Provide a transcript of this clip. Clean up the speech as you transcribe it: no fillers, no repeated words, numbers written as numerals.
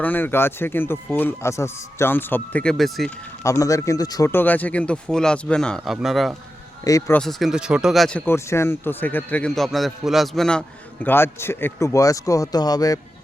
ধরনের গাছে কিন্তু ফুল আসার চান্স সব থেকে বেশি। আপনাদের কিন্তু ছোট গাছে কিন্তু ফুল আসবে না। আপনারা এই প্রসেস কিন্তু ছোট গাছে করছেন, তো সেক্ষেত্রে কিন্তু আপনাদের ফুল আসবে না। গাছ একটু বয়স্ক হতে হবে।